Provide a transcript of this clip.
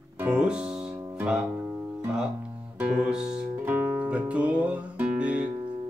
Pouce, Fa, Fa, pouce, retour, Mi.